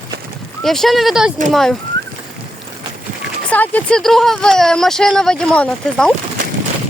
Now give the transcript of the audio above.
Я все на відео знімаю. Кстати, це друга машина Вадімона, ти знав?